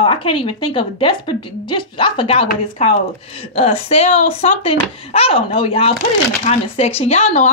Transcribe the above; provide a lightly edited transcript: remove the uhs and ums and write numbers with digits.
I can't even think of desperate, just I forgot what it's called. Sell something. I don't know, y'all. Put it in the comment section. Y'all know.